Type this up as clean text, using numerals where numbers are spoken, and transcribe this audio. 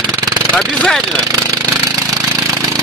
Обязательно.